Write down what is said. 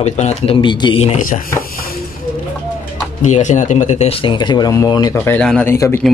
Kabit pa natin itong VGA na isa. Hindi kasi natin matitesting kasi walang monitor. Kailangan natin ikabit yung